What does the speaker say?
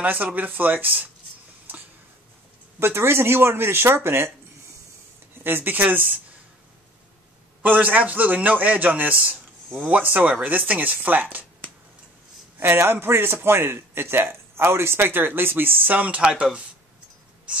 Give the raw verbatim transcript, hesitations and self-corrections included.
Nice little bit of flex. But the reason he wanted me to sharpen it is because, well, there's absolutely no edge on this whatsoever. This thing is flat. And I'm pretty disappointed at that. I would expect there at least be some type of